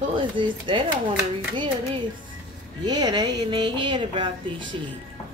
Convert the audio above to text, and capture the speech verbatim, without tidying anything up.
Who is this? They don't want to reveal this. Yeah, they in their head about this shit.